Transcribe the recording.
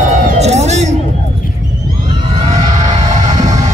Johnny?